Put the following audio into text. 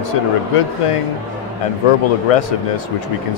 Consider a good thing, and verbal aggressiveness, which we consider.